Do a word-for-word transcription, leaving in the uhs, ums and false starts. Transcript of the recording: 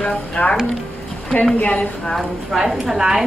Fragen können gerne fragen. Thrive ist allein.